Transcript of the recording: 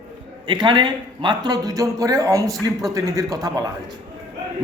এখানে মাত্র দুজন করে অমুসলিম প্রতিনিধির কথা বলা হয়েছে।